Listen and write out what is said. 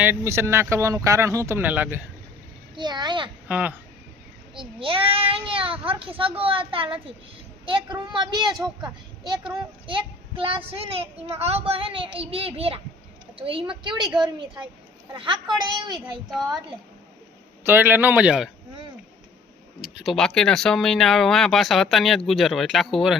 Admission ના કરવાનું કારણ શું તમને લાગે? કે અહીંયા? હા. ન્યા અહીંયા હરખી સગવડતા નથી. એક રૂમમાં બે છોકરા, એક રૂમ, એક ક્લાસ છે ને એમાં અ બ હે ને એ બે ભેરા, તો એમાં કેવડી ગરમી થાય અને હાકડ એવી થાય, તો એટલે. તો એટલે ન મજા આવે. હમ. તો બાકીના 6 મહિના હવે વાં પાછા હતા ત્યાં જ ગુજારવા, એટલે આખું વર્ષ.